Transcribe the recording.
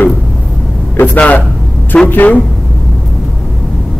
It's not 2Q.